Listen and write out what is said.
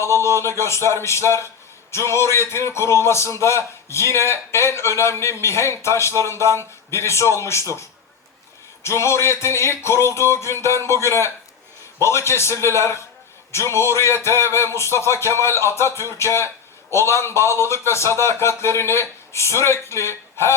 Bağlılığını göstermişler. Cumhuriyetin kurulmasında yine en önemli mihenk taşlarından birisi olmuştur. Cumhuriyetin ilk kurulduğu günden bugüne Balıkesirliler Cumhuriyete ve Mustafa Kemal Atatürk'e olan bağlılık ve sadakatlerini sürekli her